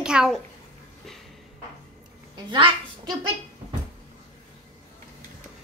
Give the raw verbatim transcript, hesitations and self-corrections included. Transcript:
Count. Is that stupid?